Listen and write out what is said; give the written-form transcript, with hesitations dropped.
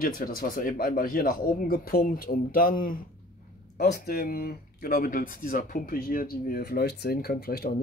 Jetzt wird das Wasser eben einmal hier nach oben gepumpt, um dann aus dem, genau mittels dieser Pumpe hier, die wir vielleicht sehen können, vielleicht auch nicht.